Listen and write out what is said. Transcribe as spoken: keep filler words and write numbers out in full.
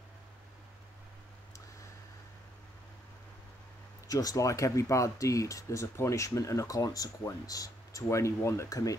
Just like every bad deed, there's a punishment and a consequence to anyone that commits.